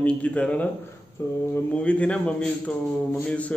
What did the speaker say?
Mummy की तरह ना। तो मूवी थी ना मम्मी, तो मम्मी।